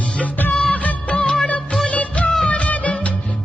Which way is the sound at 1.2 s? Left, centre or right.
Left.